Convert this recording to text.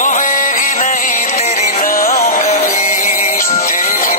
डूबेगी नहीं तेरी नाव कभी। तेरी।